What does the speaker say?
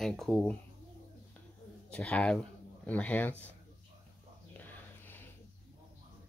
And cool to have in my hands.